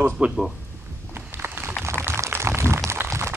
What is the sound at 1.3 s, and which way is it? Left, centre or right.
Run, right.